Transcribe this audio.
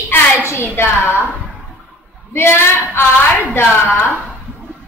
H E the. Where are the.